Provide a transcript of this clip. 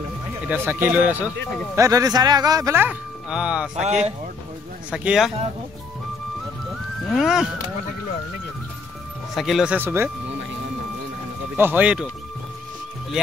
এতিয়া চাকি লৈ আছো। এই তহঁতি চাই দে আকৌ এইফালে। অঁ, চাকি চাকি চাকি লৈছে চবে। অঁ, হয় এইটো।